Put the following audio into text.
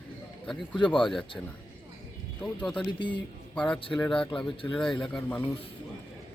তাকে খুঁজে পাওয়া যাচ্ছে না। তো যথারীতি পাড়ার ছেলেরা, ক্লাবের ছেলেরা, এলাকার মানুষ।